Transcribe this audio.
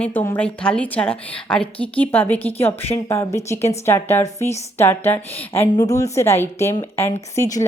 তোমরা এই থালি ছাড়া আর কি কি পাবে, কি কি অপশন পাবে? Chicken starter, fish starter and নুডলসের আইটেম অ্যান্ড sizzler.